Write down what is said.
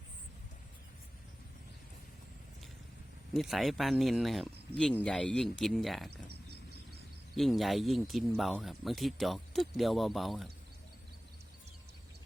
นิสัยปลานิลนะครับ ยิ่งใหญ่ยิ่งกินยากครับ ยิ่งใหญ่ยิ่งกินเบาครับ บางทีจอกจึกเดียวเบาๆครับ